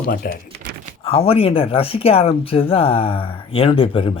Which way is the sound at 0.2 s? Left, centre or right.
Left.